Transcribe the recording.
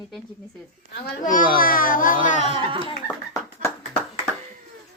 त्यांची मिसेस. वा, वा, वा, वा.